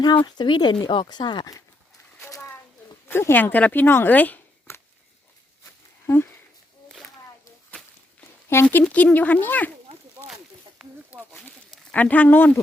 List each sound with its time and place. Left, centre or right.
0.0 s speech: left
3.1 s speech: left
8.5 s speech: left
8.9 s speech: centre
10.8 s snake: centre
11.7 s speech: centre